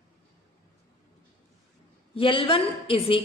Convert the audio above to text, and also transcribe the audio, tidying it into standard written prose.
L1 is